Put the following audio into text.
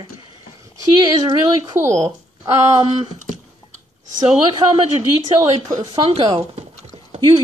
He is really cool. So look how much detail they put. Funko. You